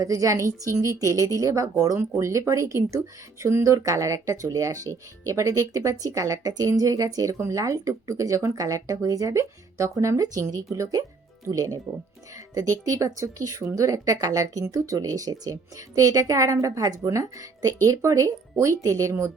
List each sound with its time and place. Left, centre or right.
0.0 s speech: right